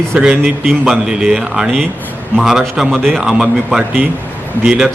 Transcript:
सगळ्यांनी टीम बांधलेली आहे आणि महाराष्ट्रामध्ये आम आदमी पार्टी गेल्या.